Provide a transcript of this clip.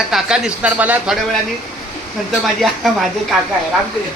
काका दिसणार मला थोड्या वेळाने, नंतर माझे काका आहे रामकृष्ण.